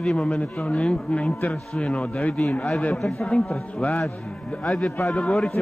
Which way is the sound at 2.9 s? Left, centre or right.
Centre.